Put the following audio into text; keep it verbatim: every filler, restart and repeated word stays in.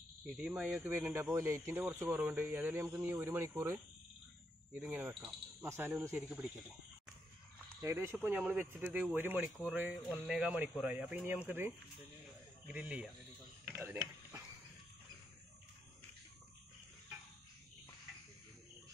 ഇടിയും മഴയൊക്കെ വരുന്നുണ്ട്. അപ്പോൾ ലൈറ്റിന്റെ കുറച്ച് കുറവുണ്ട്. ഏതായാലും നമുക്ക് ഇനി ഒരു മണിക്കൂർ ഇതിങ്ങനെ വെക്കാം. മസാല ഒന്ന് ശരിക്കും പിടിക്കട്ടെ. ഏകദേശം ഇപ്പോൾ നമ്മൾ വെച്ചിട്ട് ഇത് ഒരു മണിക്കൂർ ഒന്നേകാൽ മണിക്കൂറായി. അപ്പോൾ ഇനി നമുക്കിത് ഗ്രില്ല് ചെയ്യാം. അതിന്.